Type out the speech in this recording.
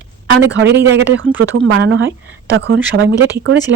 আমাদের ঘরের এই জায়গাটা যখন প্রথম বানানো হয় তখন সবাই মিলে ঠিক করেছিলাম।